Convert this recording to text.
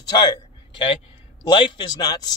Tire, okay? Life is not